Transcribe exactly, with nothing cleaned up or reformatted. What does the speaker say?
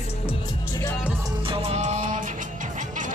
Come on.